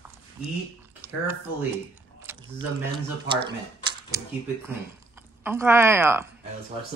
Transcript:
Eat carefully. This is a men's apartment. Keep it clean. Okay. All right, let's watch.